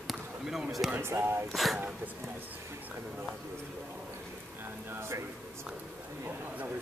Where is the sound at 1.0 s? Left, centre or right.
Right.